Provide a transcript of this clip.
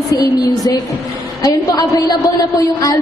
Music. Ayun po, available na po yung album.